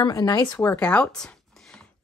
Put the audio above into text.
A nice workout.